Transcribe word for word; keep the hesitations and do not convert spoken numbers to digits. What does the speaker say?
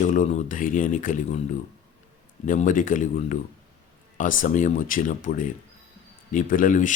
నువ్వు ధైర్యాన్ని కలిగి ఉండు, నెమ్మది కలిగి ఉండు. ఆ సమయం వచ్చినప్పుడే నీ పిల్లల విషయం.